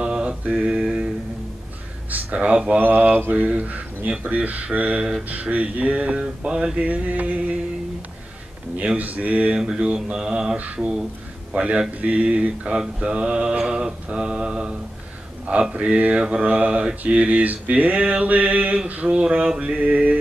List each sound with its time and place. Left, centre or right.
0.0 s mantra: right
2.3 s mantra: right
2.8 s mantra: right; by 6.8 s centre
6.8 s mantra: right
8.7 s mantra: right
9.6 s mantra: centre
19.8 s mantra: right